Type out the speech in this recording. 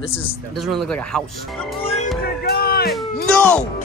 This doesn't really look like a house. The balloons are gone! No!